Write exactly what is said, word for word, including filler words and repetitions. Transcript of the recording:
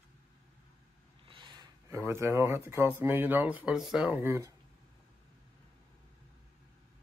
Everything don't have to cost a million dollars for it to sound good.